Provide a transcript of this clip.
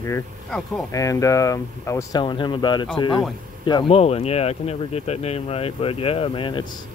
Here. Oh, cool. And I was telling him about it too. Mullen. Yeah, Mullen. Yeah, I can never get that name right, but yeah, man, it's.